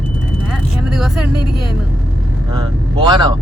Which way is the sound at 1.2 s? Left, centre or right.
Right.